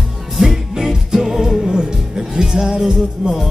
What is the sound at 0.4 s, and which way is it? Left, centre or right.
Music, centre.